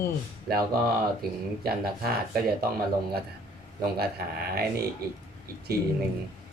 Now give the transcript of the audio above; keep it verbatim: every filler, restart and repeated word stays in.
ม แล้วก็ถึงจันทคาตก็จะต้องมาลงคาถาลงคาถาไอ้นี่อีกอีกทีหนึ่ง